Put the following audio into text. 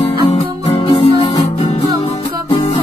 Aku mung bisa ndedonga muga bisa.